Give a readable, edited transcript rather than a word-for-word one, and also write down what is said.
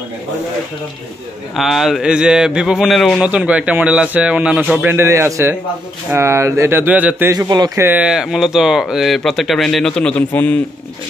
আর এই যে ভিভো ফোনেরও নতুন কয়েকটা মডেল আছে, অন্যান্য সব ব্র্যান্ডেরই আছে। আর এটা 2023 উপলক্ষে মূলত প্রত্যেকটা ব্র্যান্ডে নতুন নতুন ফোন।